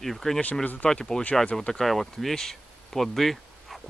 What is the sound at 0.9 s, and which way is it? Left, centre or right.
Speech, centre.